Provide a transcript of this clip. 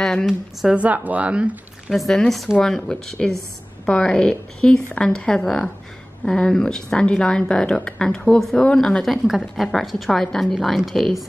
So there's that one. There's then this one, which is by Heath and Heather, which is dandelion, burdock and hawthorn. And I don't think I've ever actually tried dandelion tea, so.